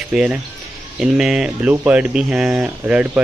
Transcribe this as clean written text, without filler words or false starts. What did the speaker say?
Pair हैं। इनमें blue pied भी हैं, रेड पाइड।